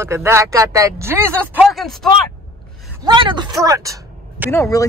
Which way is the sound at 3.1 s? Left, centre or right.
Centre.